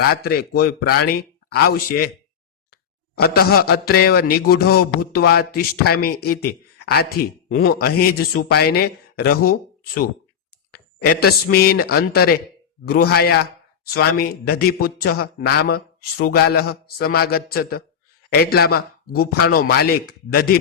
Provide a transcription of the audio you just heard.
રાત્રે કોઈ પ્રાણી આવશે. અતઃ અત્રેવ નિગૂઢો ભૂત્વા તિષ્ઠામિ ઇતિ. આથી હું અહીં જ છુપાઈને રહું છું. એતસ્મિન અંતરે ગૃહાયા સ્વામી દધિપુચ્છ નામ શૃગાલઃ સમાગચ્છત. એટલામાં ગુફાનો માલિક દધિ.